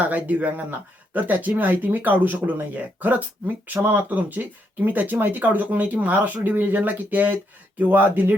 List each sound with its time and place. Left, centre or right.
0.0 s speech: right